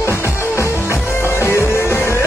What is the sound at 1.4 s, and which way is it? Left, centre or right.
Music, left.